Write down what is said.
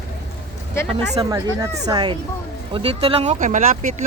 Kami sa Madinat side. O dito lang okay, malapit lang.